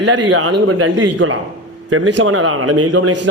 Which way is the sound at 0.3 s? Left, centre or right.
Right.